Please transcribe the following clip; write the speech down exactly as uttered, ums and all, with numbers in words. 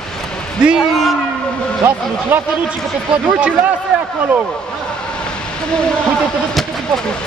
Lasă, Luci, lasă, Luci, că te scoate din Luci, lasă-i acolo! Uite, te vezi că din față.